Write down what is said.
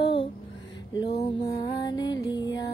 लो मान लिया।